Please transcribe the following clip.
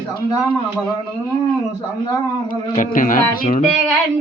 సందామామలను సందామామలను. కట్టినా చూడు.